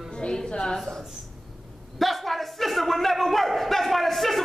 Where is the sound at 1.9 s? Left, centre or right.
Centre.